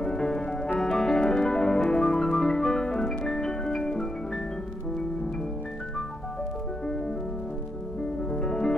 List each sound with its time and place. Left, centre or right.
0.0 s music: centre
8.3 s music: centre